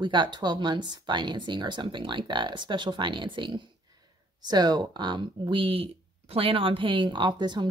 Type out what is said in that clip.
We got 12 months financing or something like that, special financing. So we plan on paying off this Home